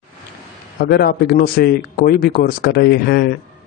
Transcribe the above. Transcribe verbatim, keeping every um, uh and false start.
अगर आप इग्नू से कोई भी कोर्स कर रहे हैं।